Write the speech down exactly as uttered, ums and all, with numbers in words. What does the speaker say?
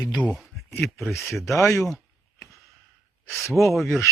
Йду і присідаю свого вірша.